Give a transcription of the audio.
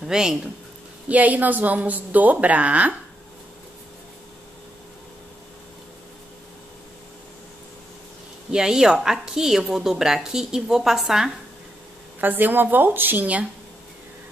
Tá vendo? E aí, nós vamos dobrar. E aí, ó, aqui eu vou dobrar aqui e vou passar, fazer uma voltinha.